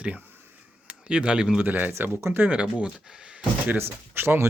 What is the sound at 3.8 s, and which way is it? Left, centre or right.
Speech, right.